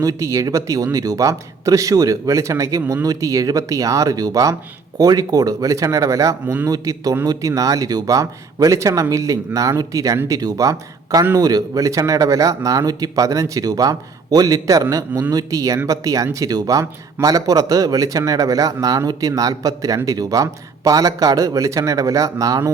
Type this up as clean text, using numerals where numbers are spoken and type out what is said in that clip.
371 രൂപ. തൃശ്ശൂർ വെളിച്ചെണ്ണയ്ക്ക് 376 രൂപ. കോഴിക്കോട് വെളിച്ചെണ്ണയുടെ വില 394 രൂപ. വെളിച്ചെണ്ണ മില്ലിംഗ് 402 രൂപ. കണ്ണൂർ വെളിച്ചെണ്ണയുടെ വില 415 രൂപ. ഒരു ലിറ്ററിന് 385 രൂപ. മലപ്പുറത്ത് വെളിച്ചെണ്ണയുടെ വില 442 രൂപ. പാലക്കാട് വെളിച്ചെണ്ണയുടെ വില.